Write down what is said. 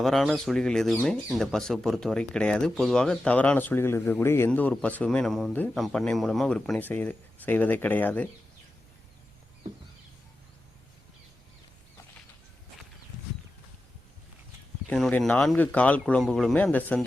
தவறான சுழிகள் எதுவுமே இந்த பசுவை பொறுத்தவரை கிடையாது. பொதுவாக தவறான சுழிகள் இருக்கக்கூடிய எந்த ஒரு பசுவுமே நம்ம வந்து நம் பண்ணை மூலமாக விற்பனை செய்வதே கிடையாது. இதனுடைய 4 கால் குழம்புகளுமே அந்த